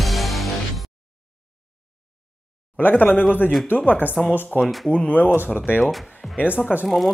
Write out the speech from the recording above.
Hola, ¿qué tal amigos de YouTube? Acá estamos con un nuevo sorteo. En esta ocasión vamos